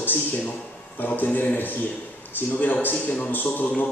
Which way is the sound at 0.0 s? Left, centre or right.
Left.